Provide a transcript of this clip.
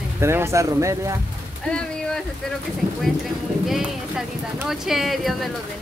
Tenemos a Romelia. Hola amigos, espero que se encuentren muy bien esta linda noche. Dios me los bendiga.